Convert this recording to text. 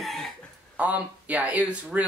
Yeah, it was really.